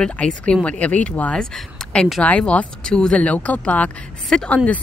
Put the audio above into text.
Ice cream, whatever it was, and drive off to the local park, sit on the